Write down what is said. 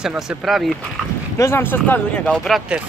Da se pravi. Ne znam šta stavi u njega, ali brate,